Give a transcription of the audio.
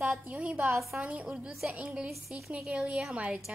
साथ यूं ही बआसानी उर्दू से इंग्लिश सीखने के लिए हमारे।